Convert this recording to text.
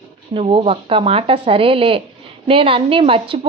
నువ్వు ఒక్క మాట సరేలే, నేను అన్నీ.